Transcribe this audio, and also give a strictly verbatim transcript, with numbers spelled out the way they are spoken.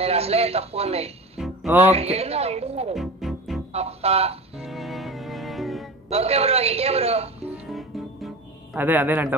అసలే తక్కువ ఉన్నాయి. Okay okay bro, ఇటే బ్రో. అదే అదేనంట.